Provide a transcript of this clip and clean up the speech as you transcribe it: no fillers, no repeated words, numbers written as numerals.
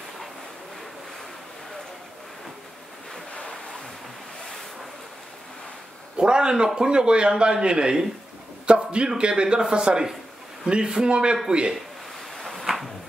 Qur'an no kunyo go yanga ɲenei, tafdilu ke be ngara fasari, ni fungo me kuye.